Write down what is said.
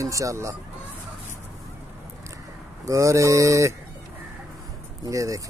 इंशाअल्लाह। गोरे, ये देखिए।